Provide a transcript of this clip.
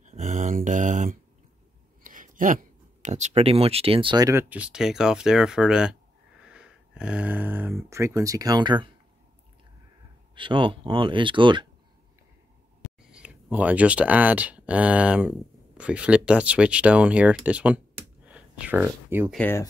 And yeah, that's pretty much the inside of it. Just take off there for the frequency counter. So all is good. Oh, and just to add, if we flip that switch down here, this one is for UKF.